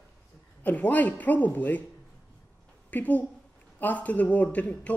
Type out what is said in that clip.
And why, probably, people after the war didn't talk.